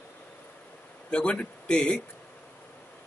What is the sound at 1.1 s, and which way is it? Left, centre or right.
Speech, centre.